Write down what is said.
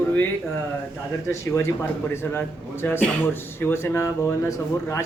पूर्वी दादरच्या शिवाजी पार्क परिसराच्या समोर, शिवसेना भवनासमोर राज.